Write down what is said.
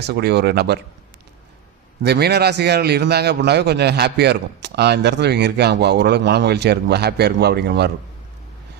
பேசக்கூடிய ஒரு நபர். இந்த மீனராசிக்காரர்கள் இருந்தாங்க அப்படின்னாவே கொஞ்சம் ஹாப்பியாக இருக்கும். இந்த இடத்துல இவங்க இருக்காங்கப்பா, ஓரளவுக்கு மன மகிழ்ச்சியாக இருக்கும்பா, ஹாப்பியாக இருக்கும்பா அப்படிங்கிற மாதிரி இருக்கும்.